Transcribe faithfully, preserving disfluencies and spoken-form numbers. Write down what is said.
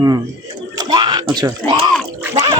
হুম, আচ্ছা।